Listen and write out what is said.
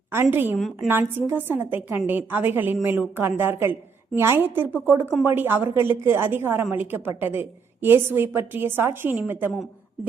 அன்றியும் நான் சிங்காசனத்தை கண்டேன். அவைகளின் மேல் உட்கார்ந்தார்கள். நியாய தீர்ப்பு கொடுக்கும்படி அவர்களுக்கு அதிகாரம் அளிக்கப்பட்டது. இயேசுவை பற்றிய சாட்சி நிமித்தமும்.